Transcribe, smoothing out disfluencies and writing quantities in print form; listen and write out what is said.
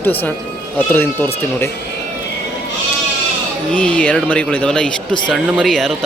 ಇಷ್ಟು ಸಣ್ಣ ಹತ್ರದಿಂದ ತೋರಿಸ್ತೀನಿ ನೋಡಿ. ಈ ಎರಡು ಮರಿಗಳಿದಾವಲ್ಲ, ಇಷ್ಟು ಸಣ್ಣ ಮರಿ ಯಾರು.